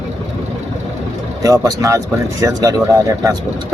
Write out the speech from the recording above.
तेव्हापासून आजपर्यंत ह्याच गाडीवर आर्या ट्रान्सपोर्ट.